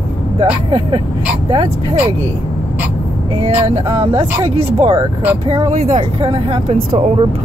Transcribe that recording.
That's Peggy. And that's Peggy's bark. Apparently that kind of happens to older